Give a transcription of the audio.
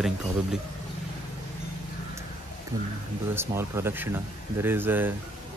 Probably. Can do a small pradakshina. There is a